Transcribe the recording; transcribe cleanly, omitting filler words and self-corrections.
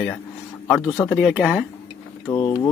और दूसरा तरीका क्या है, तो वो।